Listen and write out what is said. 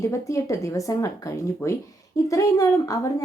28 ദിവസങ്ങൾ കഴിഞ്ഞുപോയി. ഇത്രയും നാളും അവർ.